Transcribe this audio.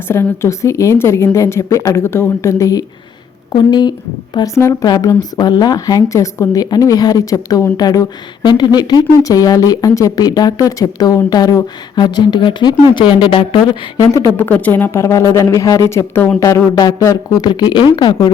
ఆసరాను చూసి ఏం జరిగింది అని చెప్పి అడుగుతూ ఉంటుంది. కొన్ని పర్సనల్ ప్రాబ్లమ్స్ వల్ల హ్యాంగ్ చేసుకుంది అని విహారీ చెప్తూ ఉంటాడు. వెంటనే ట్రీట్మెంట్ చేయాలి అని చెప్పి డాక్టర్ చెప్తూ ఉంటారు. అర్జెంటుగా ట్రీట్మెంట్ చేయండి డాక్టర్, ఎంత డబ్బు ఖర్చు అయినా పర్వాలేదని విహారీ చెప్తూ ఉంటారు. డాక్టర్ కూతురికి ఏం కాకూడదు.